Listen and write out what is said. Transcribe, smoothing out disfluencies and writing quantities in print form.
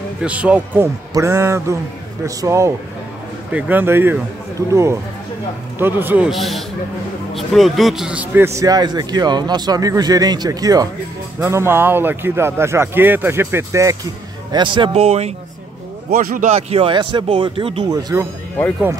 Pessoal comprando, pessoal pegando aí tudo, todos os produtos especiais aqui, ó. O nosso amigo gerente aqui, ó, dando uma aula aqui da jaqueta GPTech. Essa é boa, hein? Vou ajudar aqui, ó. Essa é boa, eu tenho duas, viu? Pode comprar.